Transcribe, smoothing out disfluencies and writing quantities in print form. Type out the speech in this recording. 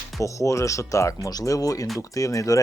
Похоже, що так. Можливо, індуктивний. До